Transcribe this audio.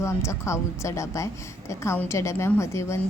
आमचा खाऊचा डबा आहे. त्या खाऊच्या डब्यामध्ये पण.